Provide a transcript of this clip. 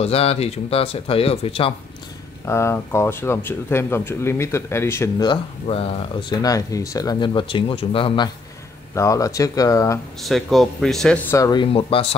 Mở ra thì chúng ta sẽ thấy ở phía trong có dòng chữ, thêm dòng chữ Limited Edition nữa, và ở dưới này thì sẽ là nhân vật chính của chúng ta hôm nay. Đó là chiếc Seiko Presage Series 136.